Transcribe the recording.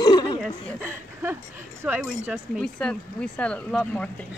Yes. So I will just make. We sell a lot more things.